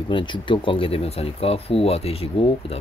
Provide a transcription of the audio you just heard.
이번엔 주격 관계대명사니까 who와 that이고 그 다음에.